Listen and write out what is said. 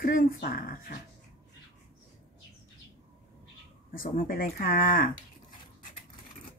ครึ่งฝาค่ะ ผสมลงไปเลยค่ะ